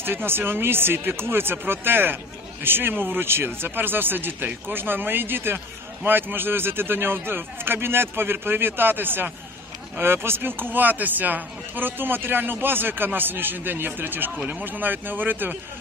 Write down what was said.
Стоїть на своєму місці і піклується про те, що йому вручили. Це перш за все дітей. Кожна мої діти мають можливість зайти до нього в кабінет, привітатися, поспілкуватися. Про ту матеріальну базу, яка на сьогоднішній день є в третій школі, можна навіть не говорити.